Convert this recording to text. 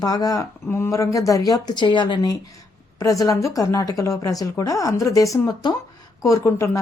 బాగా ముమ్మరంగా దర్యాప్తు చేయాలని ప్రజలందరూ, కర్ణాటకలో ప్రజలు కూడా అందరూ దేశం మొత్తం కోరుకుంటున్నారు.